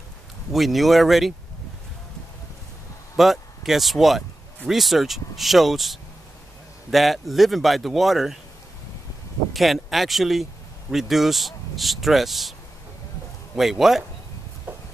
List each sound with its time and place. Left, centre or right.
0.5 s speech: centre
3.2 s speech: centre
9.5 s speech: centre
13.6 s speech: centre
14.7 s a sound: right